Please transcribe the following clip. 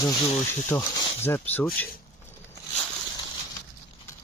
Zdążyło się to zepsuć.